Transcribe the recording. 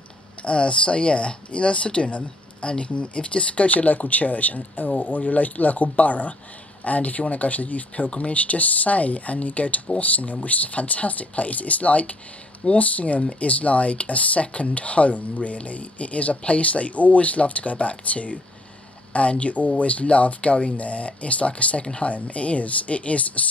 So yeah, you know, Sedunum, and you can, if you just go to your local church or your local borough, and if you want to go to the youth pilgrimage, just say, and you go to Walsingham, which is a fantastic place. It's like, Walsingham is like a second home, really. It is a place that you always love to go back to, and you always love going there. It's like a second home. It is. It is.